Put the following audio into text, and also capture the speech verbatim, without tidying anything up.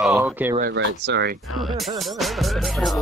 Oh, okay, right, right. Sorry.